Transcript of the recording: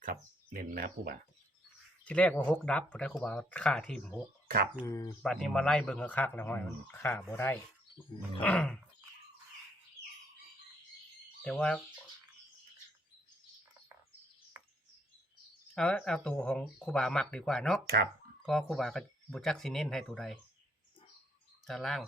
ครับ เน้นนะครับครูบา ที่แรกว่าหกดับ บ่ได้ครูบาฆ่าถิ่มหก ครับ บัดนี้มาไล่เบิ่งคักๆ แล้วห้อยมันฆ่าบ่ได้ แต่ว่า เอาตัวของครูบามักดีกว่าเนาะ ครับ เพราะครูบาก็บ่จักสิเน้นให้ตัวใด ตาราง